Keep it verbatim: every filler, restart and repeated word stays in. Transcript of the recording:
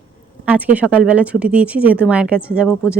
আজকে সকালবেলা ছুটি দিয়েছি, যেহেতু মায়ের কাছে যাব পুজো।